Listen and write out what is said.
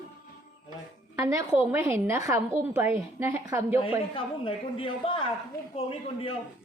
อะไร อันนี้โคงไม่เห็นนะคำอุ้มไปนะคำยกไป ไหนนะครับอุ้มไหนคนเดียวบ้าอุ้มโกงนี่คนเดียว